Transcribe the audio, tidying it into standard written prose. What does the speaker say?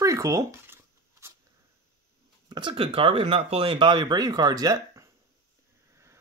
Pretty cool. That's a good card. We have not pulled any Bobby Abreu cards yet.